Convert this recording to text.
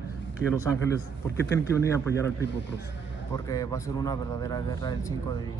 Aquí a Los Ángeles, ¿por qué tienen que venir a apoyar al Pitbull Cruz? Porque va a ser una verdadera guerra el 5 de